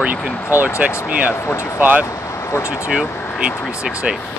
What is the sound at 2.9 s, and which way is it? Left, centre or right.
Speech, centre.